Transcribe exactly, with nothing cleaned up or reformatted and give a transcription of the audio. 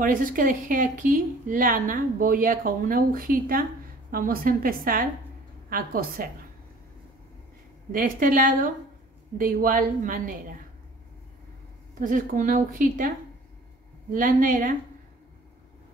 Por eso es que dejé aquí lana. Voy a con una agujita, vamos a empezar a coser. De este lado de igual manera. Entonces con una agujita lanera.